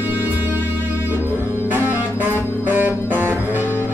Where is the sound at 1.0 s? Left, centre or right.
Right.